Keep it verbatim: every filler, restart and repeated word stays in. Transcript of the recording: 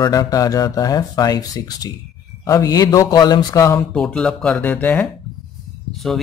Product आ जाता है five sixty. अब ये दो कॉलम्स का हम टोटल अप कर देते हैं। सो।